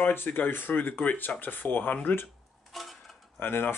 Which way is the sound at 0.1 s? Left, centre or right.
Left.